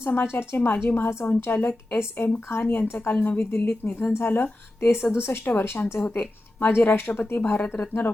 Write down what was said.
समाचारचे माजी महासंचालक SM Khan यांचं काल नवी दिल्लीत निधन झालं. ते 67 वर्षांचे होते. माजी राष्ट्रपती भारतरत्न डॉ.